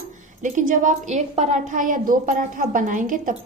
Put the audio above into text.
लेकिन जब आप एक पराठा या दो पराठा बनाएंगे तब।